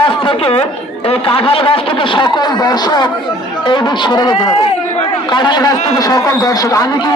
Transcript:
গাছ থেকে, এই কাঁঠাল গাছ থেকে সকল দর্শক এই দিক সরে যেতে হবে। কাঁঠাল গাছ থেকে সকল দর্শক, আমি কি।